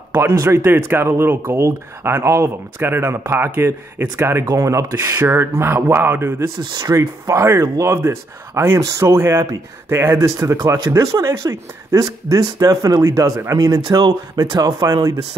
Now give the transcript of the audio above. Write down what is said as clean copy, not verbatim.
Buttons right there. It's got a little gold on all of them. It's got it on the pocket. It's got it going up the shirt. Wow, dude, this is straight fire. Love this. I am so happy to add this to the collection. This one actually, this definitely doesn't. I mean, until Mattel finally decides.